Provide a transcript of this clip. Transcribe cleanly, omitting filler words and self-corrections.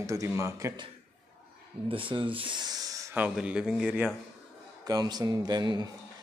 To the market. This is how the living area comes in. Then